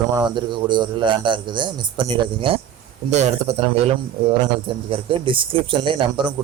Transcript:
வருமானம் வந்திருக்கக்கூடிய ஒரு லேண்டாக இருக்குது. மிஸ் பண்ணிடாதீங்க. இந்த இடத்த பற்றின மேலும் விவரங்கள் தெரிஞ்சுக்கிறதுக்கு டிஸ்கிரிப்ஷன்லேயே நம்பரும்.